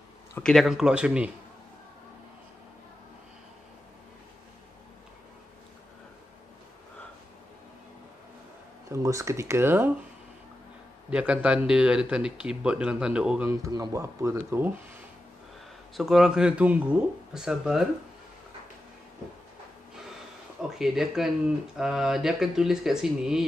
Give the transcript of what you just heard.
Okey, dia akan keluar macam ni. Tunggu seketika. Dia akan tanda, ada tanda keyboard dengan tanda orang tengah buat apa tak tahu. So korang kena tunggu, bersabar. Okey, dia akan tulis kat sini.